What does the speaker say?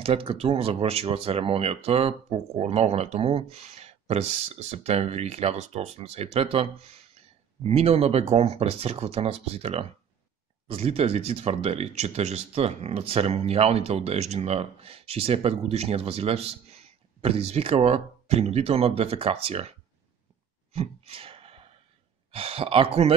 След като завършила церемонията по короноването му през септември 1183, минал на бегом през църквата на Спасителя. Злите езици твърдели, че тежестта на церемониалните одежди на 65-годишният вазилевс предизвикала принудителна дефекация. Ако не